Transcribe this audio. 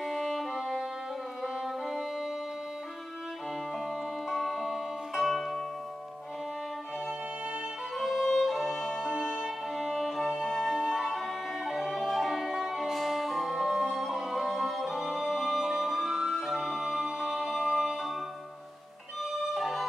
(no speech)